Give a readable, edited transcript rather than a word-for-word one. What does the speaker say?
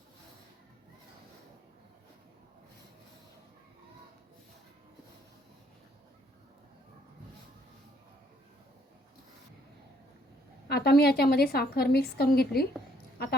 आता मी याच्यामध्ये साखर मिक्स करून घेतली. आता.